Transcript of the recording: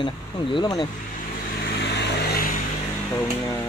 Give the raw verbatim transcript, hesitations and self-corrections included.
Nè, nó dữ lắm anh em. Thường.